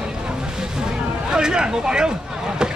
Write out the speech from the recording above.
这里500条。